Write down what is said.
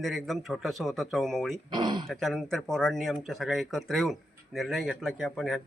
मंदिर एकदम छोटंसं होतं चौमावळी. त्याच्यानंतर पोरांनी आमच्या सगळ्या एकत्र येऊन निर्णय घेतला की आपण ह्या.